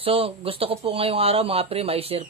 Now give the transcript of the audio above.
So gusto ko po ngayong araw mga pre, mai-share.